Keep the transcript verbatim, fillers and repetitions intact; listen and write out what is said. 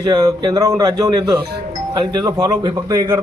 केंद्राहून, राज्याहून येतं आणि त्याचं फॉलोअप हे फक्त हे करत.